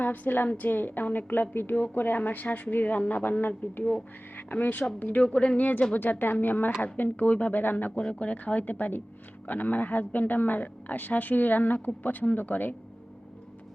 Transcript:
ভাবছিলাম যে অনেকগুলো ভিডিও করে আমার শাশুড়ির রান্না বান্নার ভিডিও আমি সব ভিডিও করে নিয়ে যাব, যাতে আমি আমার হাজব্যান্ডকে ওইভাবে রান্না করে করে খাওয়াইতে পারি। কারণ আমার হাজব্যান্ড আমার শাশুড়ি রান্না খুব পছন্দ করে।